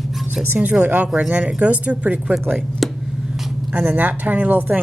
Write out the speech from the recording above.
So it seems really awkward, and then it goes through pretty quickly. And then that tiny little thing.